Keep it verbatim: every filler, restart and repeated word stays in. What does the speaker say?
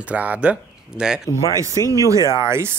Entrada, né? Mais cem mil reais.